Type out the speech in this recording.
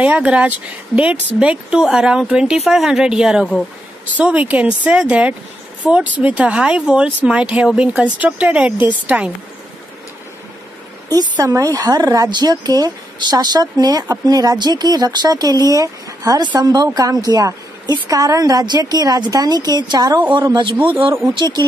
Prayagraj dates back to around 2500 years ago. So we can say that forts with high walls might have been constructed at this time. इस समय हर राज्य के शासक ने अपने राज्य की रक्षा के लिए हर संभव काम किया। इस कारण राज्य की राजधानी के चारों ओर मजबूत और ऊंचे किले।